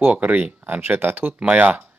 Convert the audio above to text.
Puak ri an hre ta thut mai a.